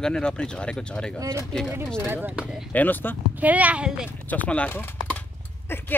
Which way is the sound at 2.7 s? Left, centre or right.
Left.